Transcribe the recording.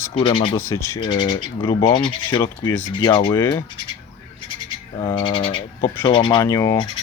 Skórę ma dosyć grubą, w środku jest biały. Po przełamaniu.